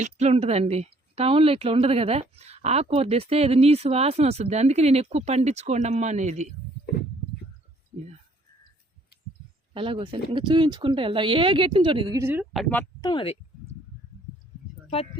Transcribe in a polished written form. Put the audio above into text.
ఇట్లా ఉంటుందండి టౌన్లో, ఇట్లా ఉండదు కదా. ఆకుకూర తెస్తే అది నీసు వాసన వస్తుంది. అందుకే నేను ఎక్కువ పండించుకోండి అమ్మా అనేది. అలాగ వస్తాను, ఇంకా చూపించుకుంటూ వెళ్దాం. ఏ గెట్టిన చూడు, ఇది గిటు చూడు, అటు మొత్తం అది పత్తి.